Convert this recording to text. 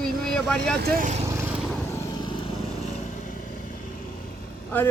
দুই মেয়ে বাড়ি আছে। আর।